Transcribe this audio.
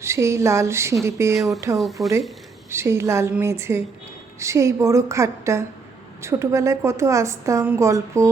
সেই লাল সিঁড়ি বেয়ে ওঠা ওপরে, সেই লাল মেঝে, সেই বড় খাটটা। ছোটোবেলায় কত আসতাম, গল্প।